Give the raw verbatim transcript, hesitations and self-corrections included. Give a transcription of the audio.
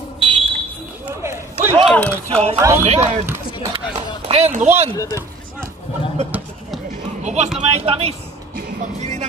Uy! And one! Ubos na may tamis.